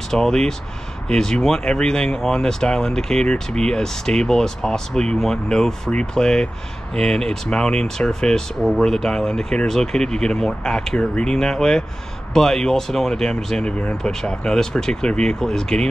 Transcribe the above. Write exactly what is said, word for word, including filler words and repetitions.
Install these is you want everything on this dial indicator to be as stable as possible. You want no free play in its mounting surface or where the dial indicator is located. You get a more accurate reading that way, but you also don't want to damage the end of your input shaft. Now this particular vehicle is getting